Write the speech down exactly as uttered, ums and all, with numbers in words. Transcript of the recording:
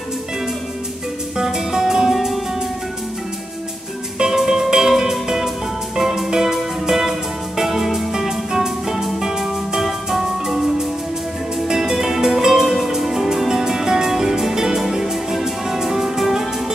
(no speech)